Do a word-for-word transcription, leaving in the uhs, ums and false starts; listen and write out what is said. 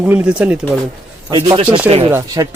নিতে চান নিতে পারবেন। এই দুটো পাঁচচল্লিশ টাকা জোড়া। ষাট।